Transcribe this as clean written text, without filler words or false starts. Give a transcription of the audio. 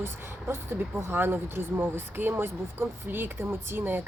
Просто тобі погано від розмови з кимось, був конфлікт, емоційна.